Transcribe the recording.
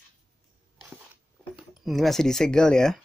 Ini masih disegel ya.